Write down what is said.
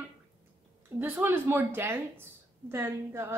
This one is more dense than the